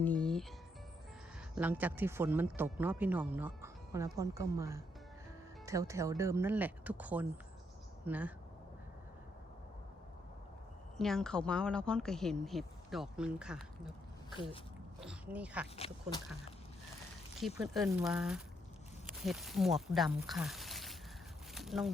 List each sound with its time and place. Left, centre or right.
0.0 s music: centre
1.5 s speech: centre
10.9 s speech: centre
15.0 s speech: centre
15.7 s speech: centre
17.4 s speech: centre
21.5 s a sound: centre